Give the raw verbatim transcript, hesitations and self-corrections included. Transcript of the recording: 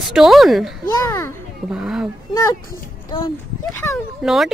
Stone? Yeah. Wow. Not stone. You have not.